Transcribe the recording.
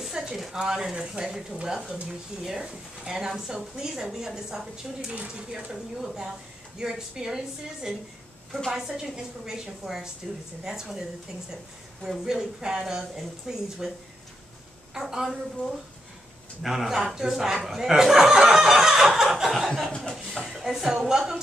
Such an honor and a pleasure to welcome you here. And I'm so pleased that we have this opportunity to hear from you about your experiences and provide such an inspiration for our students. And that's one of the things that we're really proud of and pleased with our Honorable No, Dr. Lackman. And so welcome.